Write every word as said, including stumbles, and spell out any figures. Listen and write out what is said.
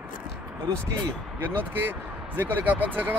ruské jednotky s několika pancéřovánými.